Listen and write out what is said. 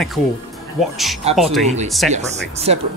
Watch body separately. Yes, separate.